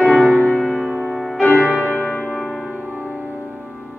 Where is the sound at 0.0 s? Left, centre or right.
Left.